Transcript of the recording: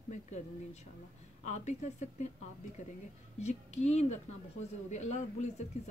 मैं करूँगी इंशाअल्लाह। आप भी कर सकते हैं, आप भी करेंगे। यकीन रखना बहुत ज़रूरी है। अल्लाह रब्बुल इज़्ज़त की।